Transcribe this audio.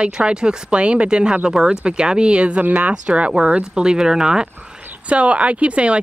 Tried to explain but didn't have the words, but Gabby is a master at words, believe it or not. So I keep saying